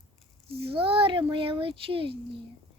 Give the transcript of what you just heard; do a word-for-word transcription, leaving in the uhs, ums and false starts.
Зоре моя вечірня.